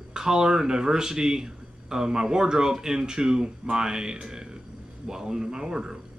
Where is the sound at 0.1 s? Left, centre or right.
Centre.